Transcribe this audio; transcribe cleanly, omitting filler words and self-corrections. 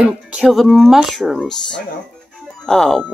And kill the mushrooms. I know. Oh.